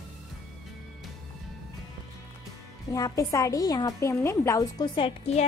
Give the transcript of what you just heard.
यहाँ पे साड़ी, यहाँ पे हमने ब्लाउज को सेट किया।